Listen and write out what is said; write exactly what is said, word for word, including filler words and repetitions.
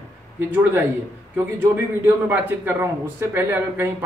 कि जुड़ जाइए, क्योंकि जो भी वीडियो में बातचीत कर रहा हूँ उससे पहले अगर कहीं।